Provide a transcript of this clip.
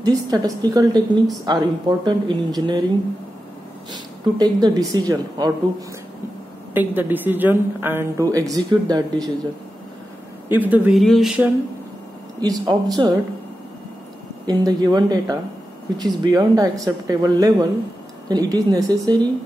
These statistical techniques are important in engineering to take the decision or to take the decision and to execute that decision. If the variation is observed in the given data which is beyond the acceptable level, then it is necessary.